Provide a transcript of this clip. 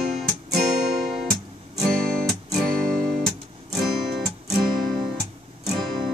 (no speech)